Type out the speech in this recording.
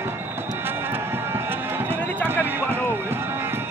Ni cya kabiri bana wowe.